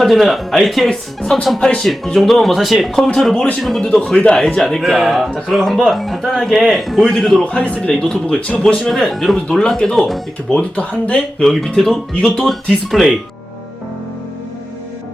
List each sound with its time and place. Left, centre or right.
0.0 s speech: centre
7.4 s speech: centre
11.4 s speech: centre